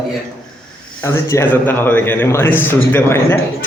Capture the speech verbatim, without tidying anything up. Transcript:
আচ্ছা, চেঁচাতে হবে কেন? মানুষ শুনতে পায় না।